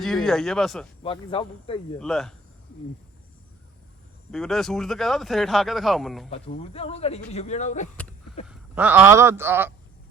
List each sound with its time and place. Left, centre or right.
0.0 s speech: centre
1.0 s speech: centre
2.0 s speech: centre
4.3 s speech: centre
6.3 s speech: centre
8.4 s speech: centre